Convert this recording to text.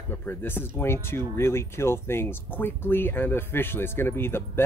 This is going to really kill things quickly and efficiently. It's going to be the